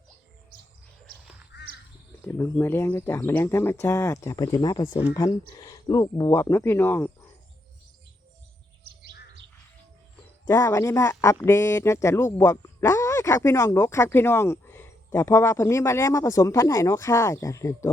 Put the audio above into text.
จะเบิ่งแมลงเด้อจ้ะแมลงธรรมชาติจ้ะเพิ่นสิมาผสมพันธุ์ลูกบวบเนาะพี่น้อง จ้าวันนี้มาอัปเดตนะจ้ะลูกบวบหลายคักพี่น้องดกคักพี่น้อง จ้ะเพราะว่าเพิ่นมีแมลงมาผสมพันธุ์ให้เนาะค่ะจ้ะตัว